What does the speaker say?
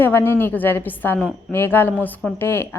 అవన్నీ నీకు జరిపిస్తాను. మేఘాలు మూసుకుంటే.